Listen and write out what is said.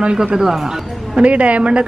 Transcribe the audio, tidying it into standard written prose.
ഇത് വാങ്ങാം. ഈ ഡയമണ്ട്.